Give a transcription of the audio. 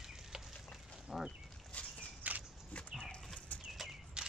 Alright.